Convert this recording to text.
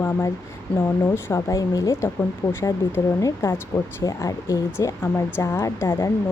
আমার ননদ সবাই মিলে তখন প্রসাদ বিতরণের কাজ করছে। আর এই যে আমার যা আর দাদার।